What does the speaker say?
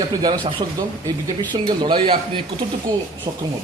আপনি জানেন শাসক দল, এই বিজেপির সঙ্গে লড়াইয়ে আপনি কতটুকু সক্ষম হবেন?